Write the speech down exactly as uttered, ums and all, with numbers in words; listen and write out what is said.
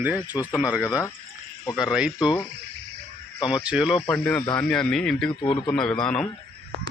చూస్తున్నారు కదా, ఒక రైతు తమ చేలో పండిన ధాన్యాన్ని ఇంటికి తోలుతున్న విధానం.